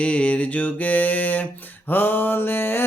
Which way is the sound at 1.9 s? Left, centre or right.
Left.